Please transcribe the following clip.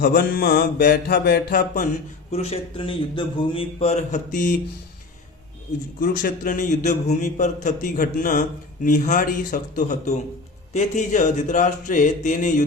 ભવનમાં બેઠા બેઠા પણ કુરુક્ષેત્રની યુદ્ધભૂમિ પર થતી ઘટના નિહાળી શકતો હતો. તેથી જ ધૃતરાષ્ટ્રે તેને.